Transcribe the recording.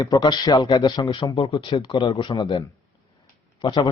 প্রকাশ্যে আল কায়েদার সঙ্গে সম্পর্ক ছেদ করার ঘোষণা দেন। পাশাপাশি।